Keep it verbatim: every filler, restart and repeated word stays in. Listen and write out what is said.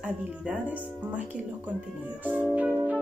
habilidades más que en los contenidos.